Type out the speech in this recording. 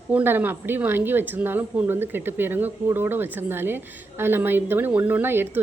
பூண்டை நம்ம அப்படியே வாங்கி வச்சுருந்தாலும் பூண்டு வந்து கெட்டு போயிருங்க. கூடோடு வச்சுருந்தாலே நம்ம இந்த மாதிரி ஒன்று ஒன்றா எடுத்து.